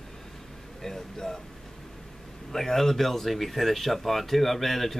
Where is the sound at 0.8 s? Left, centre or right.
Centre.